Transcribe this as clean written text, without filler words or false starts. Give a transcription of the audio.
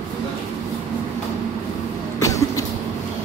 (no speech)